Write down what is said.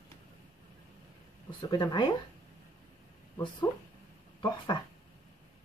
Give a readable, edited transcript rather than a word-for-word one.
بصوا كده معايا، بصوا تحفة.